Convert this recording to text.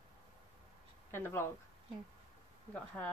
In the vlog. Yeah. We got her.